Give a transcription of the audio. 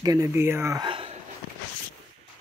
Gonna be.